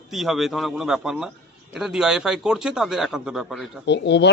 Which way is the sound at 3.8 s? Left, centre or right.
Left.